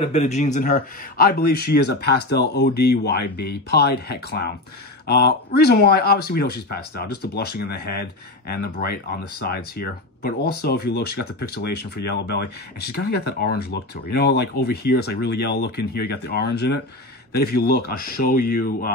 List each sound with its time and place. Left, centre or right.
0.0 s speech: left